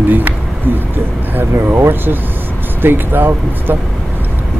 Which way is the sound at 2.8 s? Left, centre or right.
Right.